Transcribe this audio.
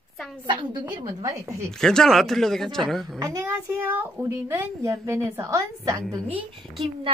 쌍둥이. 쌍둥이 먼저 말해 다시. 괜찮아. 틀려도 괜찮아. 안녕하세요. 우리는 연변에서 온 쌍둥이 김나.